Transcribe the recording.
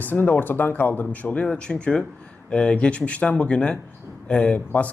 De ortadan kaldırmış oluyor. Çünkü geçmişten bugüne baskı.